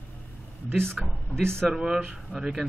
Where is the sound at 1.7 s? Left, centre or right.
Centre.